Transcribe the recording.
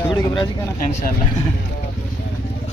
ویډیو کې به راځي که نه؟ انشاءالله.